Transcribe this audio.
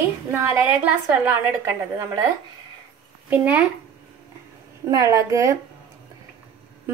4.5 glass വെള്ളമാണ് എടുക്കേണ്ടത് നമ്മൾ. പിന്നെ മുളക്,